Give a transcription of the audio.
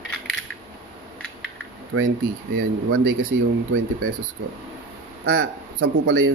20. Ayan, one day kasi yung 20 pesos ko. Ah, 10 pala yung